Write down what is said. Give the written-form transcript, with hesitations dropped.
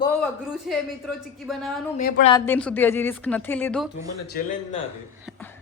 બહુ અઘરું છે મિત્રો ચીક્કી બનાવવાનું. મેં પણ આજ દિન સુધી હજી રિસ્ક નથી લીધું. તું મને ચેલેન્જ ના દે.